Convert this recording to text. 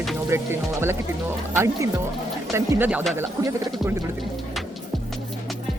ತಿನ್ನೋ, ಬ್ರೆಡ್ ತಿನ್ನೋ, ಅವಲಕ್ಕಿ ತಿನ್ನೋ, ಹಣ್ಣು ತಿನ್ನೋ, ನಾನು ತಿನ್ನೋದು ಯಾವುದಾಗಲ್ಲ. ಕುಡಿಯೋಬೇಕಾದ್ರೆ ಕುತ್ಕೊಂಡು ಬಿಡ್ತೀನಿ.